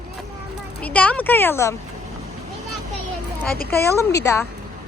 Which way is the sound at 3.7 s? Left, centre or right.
Centre.